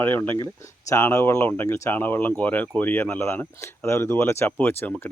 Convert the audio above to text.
മഴയുണ്ടെങ്കിൽ ചാണകവെള്ളം ഉണ്ടെങ്കിൽ ചാണകവെള്ളം കോരിയാൽ നല്ലതാണ്. അതായത് ഇതുപോലെ ചപ്പ് വെച്ച് നമുക്ക്.